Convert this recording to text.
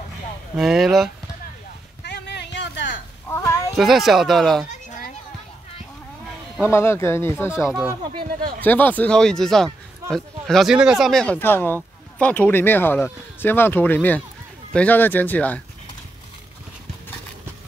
没了。还有没有人要的？只剩小的了。妈妈，那个给你，剩小的。旁边那个。先放石头椅子上，很小心那个上面很烫哦。放土里面好了，先放土里面，等一下再捡起来。